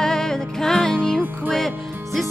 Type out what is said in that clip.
The kind you quit. Is this